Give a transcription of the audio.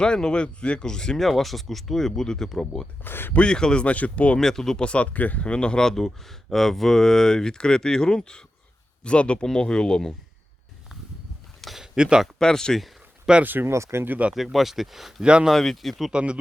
Ну ви, я кажу, сім'я ваша скуштує, будете пробувати. Поїхали, значить, по методу посадки винограду в відкритий ґрунт за допомогою лому. І так, перший у нас кандидат. Як бачите, я навіть і тут не